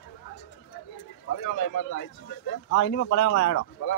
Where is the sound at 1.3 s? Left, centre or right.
Left.